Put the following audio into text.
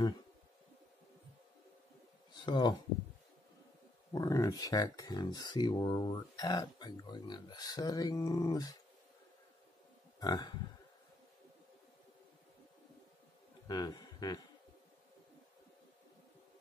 So we're going to check and see where we're at by going into settings.